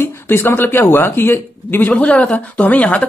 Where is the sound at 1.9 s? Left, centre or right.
Left.